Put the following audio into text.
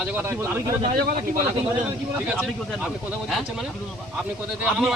আপনি কি বলছেন? ঠিক আছে, আপনি কোথায় বলছেন মানে আপনি কোথায়?